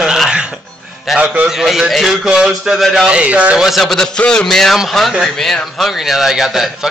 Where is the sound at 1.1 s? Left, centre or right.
Right.